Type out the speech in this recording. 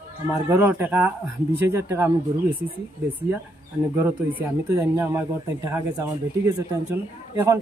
আমার ঘরের টাকা 20,000 টাকা আমি গরু বেচিছি, বেচিয়া আমি ঘরত হয়েছি। আমি তো জানি না আমার ঘর তাই টাকা গেছে, আমার বেটি গেছে টেনশন এখন।